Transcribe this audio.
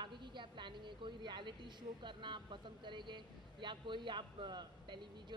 आगे की क्या प्लानिंग है? कोई रियलिटी शो करना आप पसंद करेंगे या कोई आप टेलीविजन?